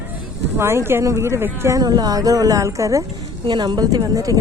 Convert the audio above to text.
വാങ്ങിക്കാനും വീട് വെക്കാനുള്ള ആഗ്രഹമുള്ള ആൾക്കാർ ഇങ്ങനെ അമ്പലത്തിൽ വന്നിട്ട്.